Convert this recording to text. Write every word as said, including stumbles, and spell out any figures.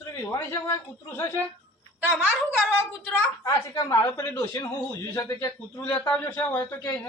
કૂતરું વિવાણી છે કોઈ કૂતરું છે છે? તમારે શું કરવા કૂતરો? આ છે કે મારે પેલી ડોશીને હું હુજ્યું છે તે કે કૂતરું લેતા આવજો છે હોય તો કે.